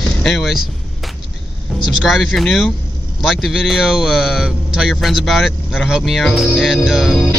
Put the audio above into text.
Anyways, subscribe if you're new, like the video, tell your friends about it. That'll help me out. And